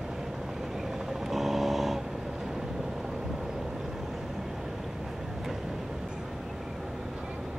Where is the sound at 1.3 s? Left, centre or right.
Centre.